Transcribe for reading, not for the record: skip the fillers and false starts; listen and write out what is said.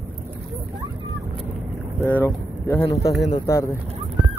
Pero ya se nos está haciendo tarde.